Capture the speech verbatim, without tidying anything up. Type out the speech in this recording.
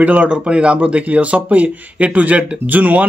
Middle order पनि राम्रोदेखि लिएर सबै ए टु जेड जुन वान।